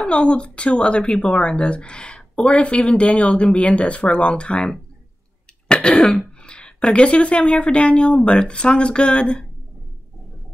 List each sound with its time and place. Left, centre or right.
0.0 s speech: centre